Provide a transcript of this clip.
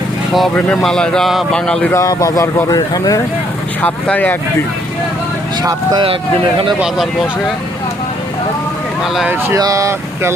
সব এনে মালাইরা বাঙালিরা বাজার করে এখানে সপ্তাহে একদিন, সপ্তাহে একদিন এখানে বাজার বসে। মালয়েশিয়া।